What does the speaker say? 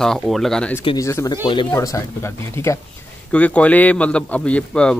और लगाना। इसके नीचे से मैंने कोयले भी थोड़ा साइड पे कर दिए, ठीक है, क्योंकि कोयले मतलब अब ये।